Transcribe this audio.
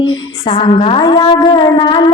सांगा या गणाला.